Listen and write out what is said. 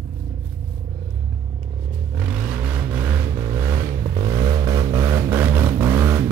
(no speech)